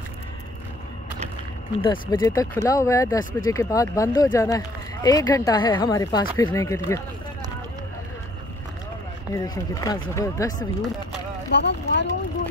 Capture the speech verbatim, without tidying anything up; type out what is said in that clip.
दस बजे तक खुला हुआ है, दस बजे के बाद बंद हो जाना है। एक घंटा है हमारे पास फिरने के लिए। ये देखें कितना ज़बरदस्त व्यू।